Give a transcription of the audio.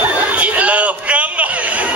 เริ่ม เริ่ม